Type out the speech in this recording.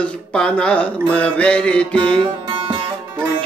Bana mı verdi? Bunca